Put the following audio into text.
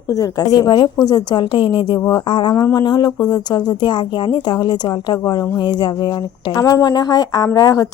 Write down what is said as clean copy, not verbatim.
পুজোর কাছে। এবারে পুজোর জলটা এনে দেবো। আর আমার মনে হলো পুজোর জল যদি আগে আনি তাহলে জলটা গরম হয়ে যাবে অনেকটাই। আমার মনে হয় আমরা।